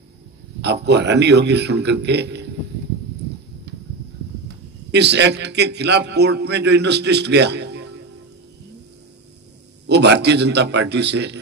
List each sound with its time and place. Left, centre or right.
0.6 s a man's voice: right
4.9 s a man's voice: right
9.8 s a man's voice: right